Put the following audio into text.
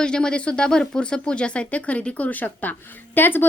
योजनेमध्ये सुद्धा भरपूरसं पूजा साहित्य खरेदी करू शकता. त्याचबरोबर.